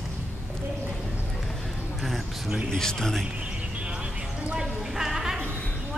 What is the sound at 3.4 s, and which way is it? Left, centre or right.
Music, right.